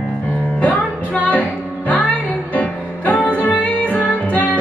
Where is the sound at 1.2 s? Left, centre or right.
Left.